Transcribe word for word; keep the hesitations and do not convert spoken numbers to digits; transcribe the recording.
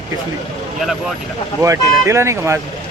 किसनी? याला गुवाहाटीला. गुवाहाटीला. दिला नाही का माझं?